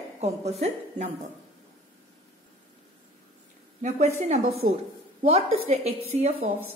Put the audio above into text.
Composite number. Now question number 4. What is the HCF of